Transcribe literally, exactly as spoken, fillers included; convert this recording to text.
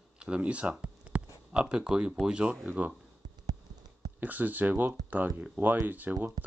그 다음에 이상 앞에 거기 보이죠? 이거 x제곱 더하기 y제곱.